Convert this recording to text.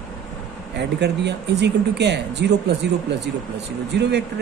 Add कर दिया, is equal to क्या है, 0 plus 0 plus 0 plus 0, 0 vector।